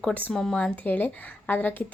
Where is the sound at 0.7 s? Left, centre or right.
Left.